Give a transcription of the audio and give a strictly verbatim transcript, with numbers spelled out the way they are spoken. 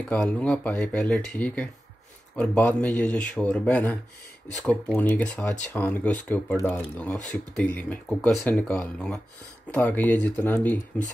निकाल लूँगा पाए पहले, ठीक है। और बाद में ये जो शोरबा है ना, इसको पोनी के साथ छान के उसके ऊपर डाल दूँगा उसी पतीली में, कुकर से निकाल लूँगा, ताकि ये जितना भी।